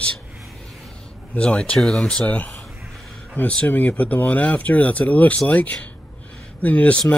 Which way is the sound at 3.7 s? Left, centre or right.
Left.